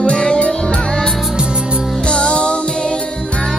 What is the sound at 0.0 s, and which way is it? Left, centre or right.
Music, left.